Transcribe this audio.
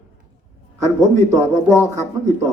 คันผมสิตอบว่าบ่ครับ มันสิตอบ